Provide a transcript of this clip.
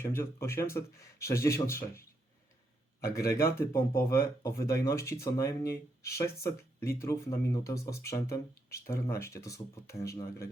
866. Agregaty pompowe o wydajności co najmniej 600 litrów na minutę z osprzętem 14. To są potężne agregaty.